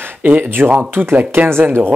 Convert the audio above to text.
Et durant toute la quinzaine de